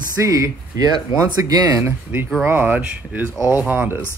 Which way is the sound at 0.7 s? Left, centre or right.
Right.